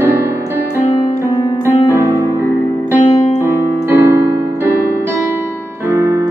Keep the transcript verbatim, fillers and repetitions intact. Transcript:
(no speech)